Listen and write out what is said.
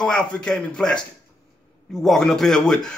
outfit came in plastic. You walking up here with